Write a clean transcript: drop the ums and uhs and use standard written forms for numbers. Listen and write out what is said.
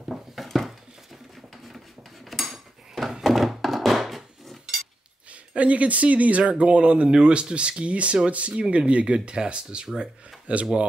And you can see these aren't going on the newest of skis, so it's even going to be a good test as well.